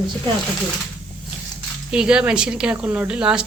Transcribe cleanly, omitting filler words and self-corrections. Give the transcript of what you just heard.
ಮೆಣಸಿನ್ಕಾಯಿ ಹಾಕೋತೀವಿ. ಈಗ ಮೆಣಸಿನ್ಕಾಯಿ ಹಾಕೊಂಡು ನೋಡ್ರಿ ಲಾಸ್ಟ್.